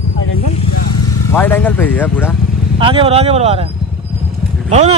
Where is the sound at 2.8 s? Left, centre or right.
Centre.